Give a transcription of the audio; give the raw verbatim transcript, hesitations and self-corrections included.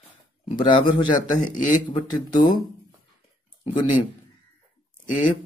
बराबर हो जाता है एक बटे दो गुने ए।